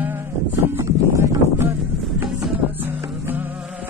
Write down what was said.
तिमीलाई।